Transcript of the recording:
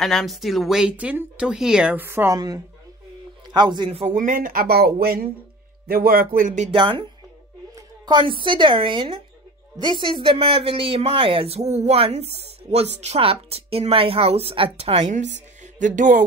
And I'm still waiting to hear from Housing for Women about when the work will be done. Considering this is the Mervelee Myers who once was trapped in my house at times. The door